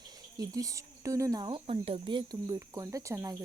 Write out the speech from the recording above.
ಇದಿಷ್ಟೂ ನಾವು ಒಂದು ಡಬ್ಬಿಯಾಗಿ ತುಂಬಿಟ್ಕೊಂಡ್ರೆ ಚೆನ್ನಾಗಿರುತ್ತೆ.